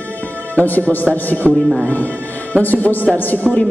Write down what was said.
Non si può star sicuri mai, non si può star sicuri.